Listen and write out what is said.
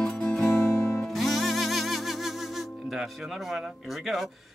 Да, все нормально. Here we go.